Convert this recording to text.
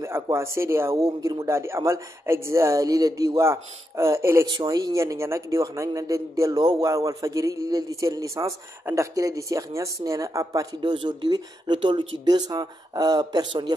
Ak waa CEDEAO ngir mu daal di amal li la di waa élection yi. Ñenn ña nag di wax nag nañ leen delloo waa Walfadjri li leen di seen licence, ndax ki la di Cheikh Niass nee na à partir d'aujourd'hui lu toll ci 200 personnes.